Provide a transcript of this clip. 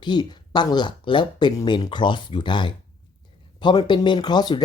ที่ตั้งหลักแล้วเป็น main clause อยู่ได้ พอมันเป็น main clause อยู่